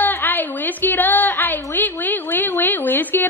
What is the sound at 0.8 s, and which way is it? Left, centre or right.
A woman's voice, left.